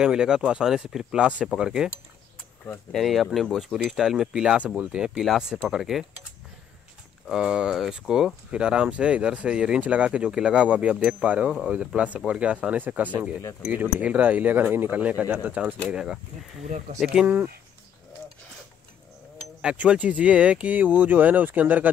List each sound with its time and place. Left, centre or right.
0.0 s speech: centre
2.9 s speech: centre
7.2 s speech: centre
15.9 s speech: centre
19.6 s speech: centre